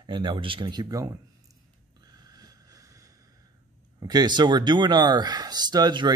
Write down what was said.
And now we're just going to keep going. Okay, so we're doing our studs right